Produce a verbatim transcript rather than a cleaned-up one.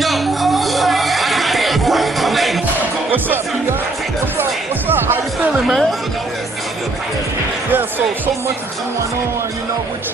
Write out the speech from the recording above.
What's up, P R? What's up? What's up? How you feeling, man? Yeah, so so much is going on, you know, with